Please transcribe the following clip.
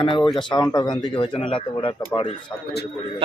ওই যে সাউন্ডটা ওখান থেকে হয়েছে, নাহলে এত বড় একটা বাড়ি সাত করে পড়ে গেছে।